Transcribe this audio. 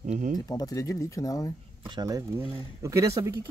Tem que pôr uma bateria de lítio nela, né? Deixar levinha, né? Eu queria saber o que que